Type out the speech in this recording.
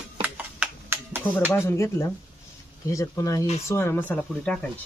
खोबरं भाजून घेतलं की ह्याच्यात पुन्हा ही सुहाना मसाला पुडी टाकायची.